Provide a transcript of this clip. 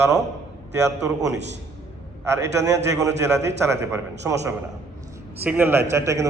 12 73 19। আর এটা নিয়ে যে কোনো জেলাতেই চালাতে পারবেন, সমস্যা হবে না। সিগন্যাল লাইট চারটা কিন্তু।